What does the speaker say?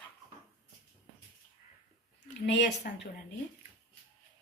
నెయ్యి వేస్తాను చూడండి.